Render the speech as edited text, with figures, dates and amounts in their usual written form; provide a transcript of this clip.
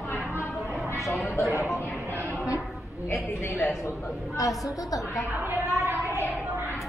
Số thứ tự là không? STT là số tự. Ờ, số thứ tự con.